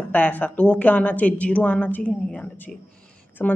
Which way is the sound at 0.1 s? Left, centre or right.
Left.